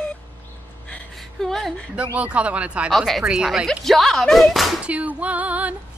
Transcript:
Who won? We'll call that one a tie. That was pretty, like, Good job. 2-1.